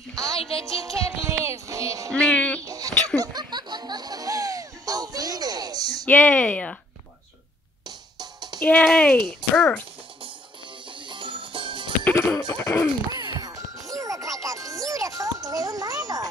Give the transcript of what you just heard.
I bet you can't live with me. Oh, Venus! Yeah. Yay! Earth. Wow, you look like a beautiful blue marble.